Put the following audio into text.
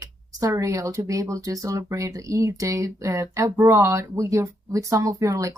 Surreal to be able to celebrate the Eid day abroad with some of your like